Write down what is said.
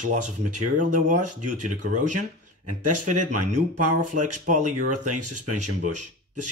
Loss of material there was due to the corrosion and test fitted my new Powerflex polyurethane suspension bush.